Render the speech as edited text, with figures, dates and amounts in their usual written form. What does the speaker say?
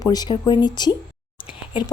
পরিষ্কার করে নিচ্ছি। এরপর।